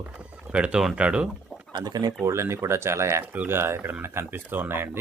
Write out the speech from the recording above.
పెడుతూ ఉంటాడు. అందుకని కోళ్ళన్నీ కూడా చాలా యాక్టివ్గా ఇక్కడ మనకు కనిపిస్తూ ఉన్నాయండి.